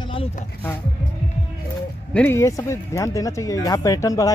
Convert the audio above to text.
लालू था। हाँ, नहीं, ये सब ध्यान देना चाहिए। यहाँ पर्यटन बढ़ा।